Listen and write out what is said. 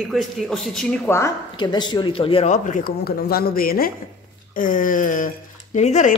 Questi ossicini qua, che adesso io li toglierò perché comunque non vanno bene, glieli daremo.